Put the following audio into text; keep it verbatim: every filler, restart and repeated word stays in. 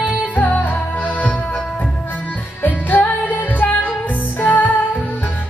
It glided down the sky.